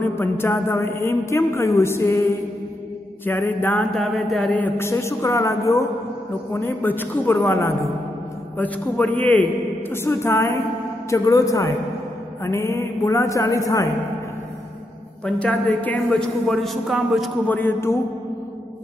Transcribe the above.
પંચાયત આવે એમ કેમ કહ્યું હશે? જ્યારે દાંત આવે ત્યારે અક્ષય શું કરવા લાગ્યો? લોકોને બચકું ભરવા લાગ્યો. બચકું ભરીએ તો શું થાય? ઝઘડો થાય અને બોલાચાલી થાય. પંચાયતે કેમ બચકું ભર્યું? શું કામ બચકું ભર્યું હતું?